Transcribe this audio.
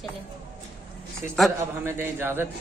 चलिए। सिस्टर, अब हमें दें इजाज़त।